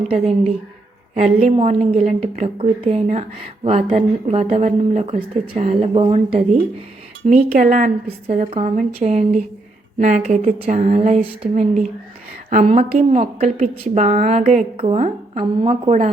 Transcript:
ఉంటుందండి. Early morning ఇలాంటి ప్రకృతి అయిన వాతావరణంలోకి వస్తే చాలా బాగుంటుంది. మీకు ఎలా అనిపిస్తుందో కామెంట్ చేయండి. నాకైతే చాలా ఇష్టమండి. అమ్మకి మొక్కలు పిచ్చి బాగా ఎక్కువ. అమ్మ కూడా.